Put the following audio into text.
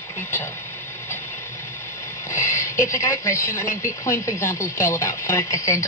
Crypto? It's a great question. I mean, Bitcoin, for example, fell about 5%